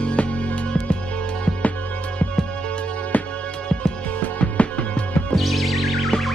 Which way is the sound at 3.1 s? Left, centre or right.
Left.